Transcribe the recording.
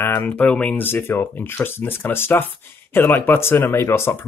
And by all means, if you're interested in this kind of stuff, hit the like button and maybe I'll start